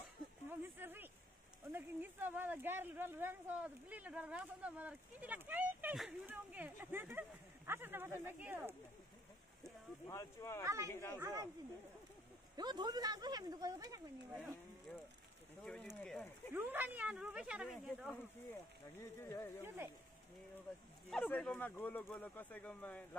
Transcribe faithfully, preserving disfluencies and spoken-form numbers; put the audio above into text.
Mongis ri. Ona ki ngisa ba gar rol rang so pli le rang so na ma kiti la kai kai yunongge. Asa na ma na ke ho. Ala inji. Yo धोबी गाको हेम दुको पैसा नि भयो। रुङानी आन रुबे सारा बेने दो। कसैकोमा गोलो गोलो, कसैकोमा।